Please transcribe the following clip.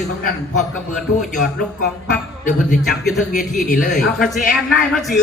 ของท่านพร้อมกับเบอร์โทรหยอดลงกองปั๊บเดี๋ยวเพิ่นสิจับอยู่เทิงเวทีนี่เลย เอากระสีแอนไล่มาถือ